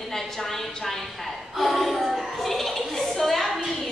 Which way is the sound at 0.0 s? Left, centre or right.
Centre.